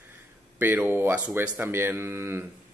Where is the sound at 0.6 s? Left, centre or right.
Right.